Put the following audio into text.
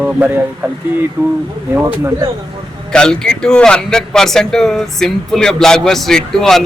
మరి కల్కి 2 ఏమవుతుందంటే? కల్కి 2 100% సింపుల్ గా బ్లాక్ బస్టర్ హిట్.